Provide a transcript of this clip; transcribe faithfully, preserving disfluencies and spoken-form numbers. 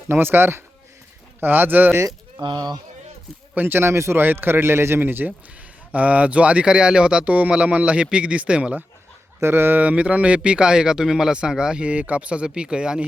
नमस्कार. आज अ, पंचनामे सुरू आहेत खरडलेल्या जमिनीचे. अ, जो अधिकारी आले होता तो मला म्हणला, हे पीक दिसतंय मला. तर अ, मित्रांनो, हे पीक आहे का तुम्ही मला सांगा. हे कापसाचं पीक आहे आणि.